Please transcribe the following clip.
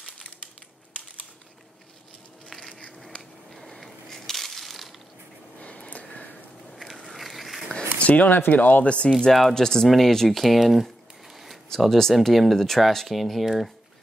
So you don't have to get all the seeds out, just as many as you can. So I'll just empty them to the trash can here.